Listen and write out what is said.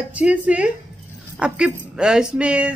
अच्छे से आपके इसमें।